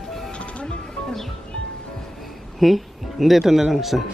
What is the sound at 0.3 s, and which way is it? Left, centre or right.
Music, left.